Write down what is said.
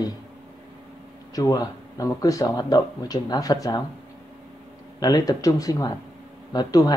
Chùa là một cơ sở hoạt động và truyền bá Phật giáo, là nơi tập trung sinh hoạt và tu hành.